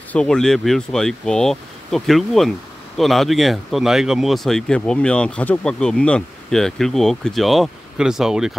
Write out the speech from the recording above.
속을 내배울 수가 있고, 또 결국은 또 나중에 또 나이가 먹어서 이렇게 보면 가족밖에 없는, 예, 결국 그죠. 그래서 우리.